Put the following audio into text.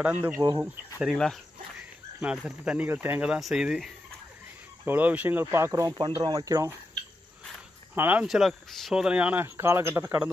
கடந்து போகும். சரிங்களா? நான் அடுத்தடுத்து தண்ணிகள் தேங்க தான் செய்யுது. எவ்வளோ விஷயங்கள் பார்க்குறோம், பண்ணுறோம், வைக்கிறோம். ஆனாலும் சில சோதனையான காலகட்டத்தை கடந்து.